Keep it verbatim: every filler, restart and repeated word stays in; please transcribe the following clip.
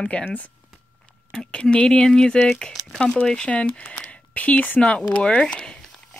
Pumpkins. Canadian music compilation, Peace Not War.